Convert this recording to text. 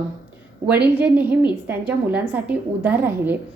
वडील जे नेहमीच त्यांच्या मुलांसाठी उदार राहिले.